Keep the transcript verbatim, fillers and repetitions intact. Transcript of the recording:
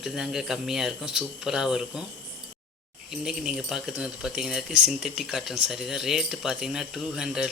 தாங்க கம்மியாக இருக்கும், சூப்பராகவும் இருக்கும். இன்றைக்கி நீங்கள் பார்க்குறது வந்து பார்த்தீங்கன்னா synthetic cotton sorry தான். ரேட்டு பார்த்தீங்கன்னா டூ ஹண்ட்ரட்.